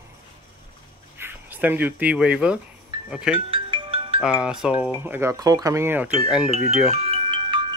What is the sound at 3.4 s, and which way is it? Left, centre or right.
Music, right.